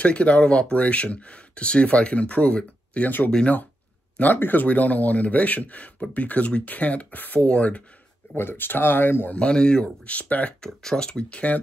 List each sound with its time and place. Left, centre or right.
0.0 s speech: left
4.4 s speech: left
4.6 s speech: left
7.3 s speech: left
8.4 s speech: left
9.3 s speech: left
10.6 s speech: centre; by 11.6 s left